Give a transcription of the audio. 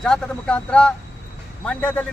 ಜಾಥಾದ ಮುಖಾಂತರ ಮಂಡ್ಯದಲ್ಲಿ.